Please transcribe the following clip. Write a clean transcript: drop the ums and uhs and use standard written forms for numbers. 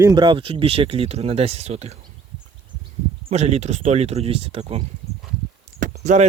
Він брав чуть більше як літру на 10 сотих. Може, літру 100, літру 200 тако. Зараз.